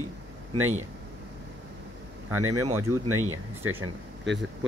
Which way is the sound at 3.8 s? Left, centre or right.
Right.